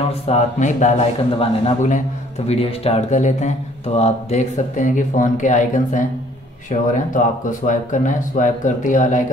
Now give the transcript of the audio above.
और साथ में ही बेल आइकन दबाना ना भूलें। तो वीडियो स्टार्ट कर लेते हैं। तो आप देख सकते हैं कि फ़ोन के आइकन्स हैं, शो हो रहे हैं, तो आपको स्वाइप करना है। स्वाइप करते ही ऑल आइकन।